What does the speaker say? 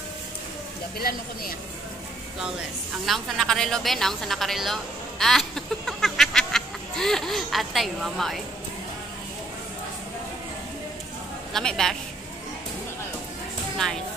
Gabilan mo ko niya. Flawless. Ang naong sa nakarelo, be, naong sa nakarelo. Ah. Atay, mama eh. Lami, bash. Nice.